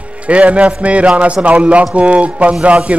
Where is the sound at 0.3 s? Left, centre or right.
Right.